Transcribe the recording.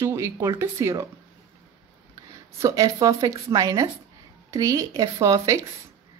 2 equal to 0. So f of x minus 3 f of x.